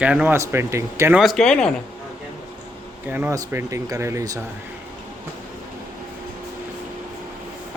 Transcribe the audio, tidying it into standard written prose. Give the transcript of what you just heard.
Canvas painting, canvas કહેવાય ને આને? કેનવાસ પેઇન્ટિંગ કરેલી છે.